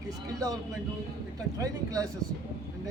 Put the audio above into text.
ఈ skill development, ఇట్లా training classes అంటే.